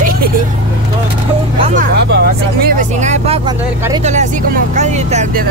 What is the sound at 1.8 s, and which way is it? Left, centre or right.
Vehicle, right.